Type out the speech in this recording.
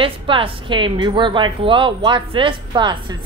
This bus came, you were like, whoa, what's this bus? It's